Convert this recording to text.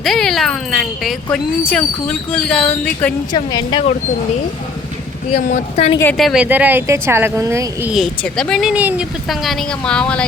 Weather ఎలా ఉందంటే కొంచెం కూల్ కూల్గా ఉంది, కొంచెం ఎండ కొడుతుంది. ఇక మొత్తానికి అయితే వెదర్ అయితే చాలా ఉంది. ఈ చెత్త బండిని ఏం చూపిస్తాం కానీ ఇక మా వాళ్ళు.